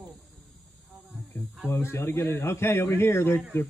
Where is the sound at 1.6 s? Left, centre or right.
Left.